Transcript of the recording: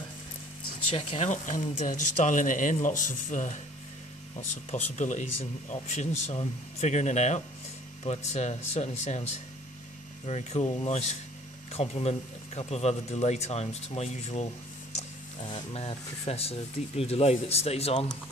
check out, and just dialing it in. Lots of possibilities and options, so I'm figuring it out. But certainly sounds very cool. Nice complement a couple of other delay times to my usual Mad Professor Deep Blue delay that stays on.